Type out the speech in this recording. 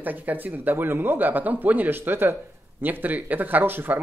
Таких картинок довольно много, а потом поняли, что это хороший формат.